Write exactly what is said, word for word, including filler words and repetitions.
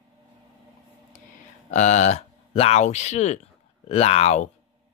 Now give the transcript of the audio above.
呃，老是老。